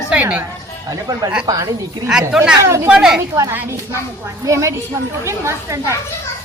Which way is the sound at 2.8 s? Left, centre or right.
Centre.